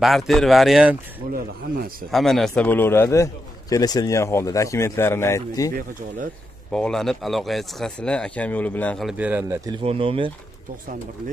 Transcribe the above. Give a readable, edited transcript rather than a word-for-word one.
Barter variant bo'ladi hammasi. Hamma narsa bo'laveradi. Kelishilgan holda dokumentlarini aytdik. Bexijolat. Bog'lanib aloqaga chiqasizlar, akam yo'li bilan qilib beradilar. Telefon nomer 91.